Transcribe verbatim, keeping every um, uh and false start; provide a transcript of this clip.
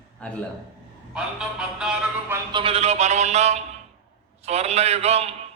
అట్లా. పంతొమ్మిది పద్నాలుగు పంతొమ్మిదిలో మనం ఉన్నాం స్వర్ణయుగం.